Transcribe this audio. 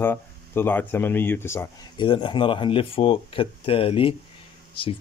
طلعت 809. إذا إحنا راح نلفه كالتالي.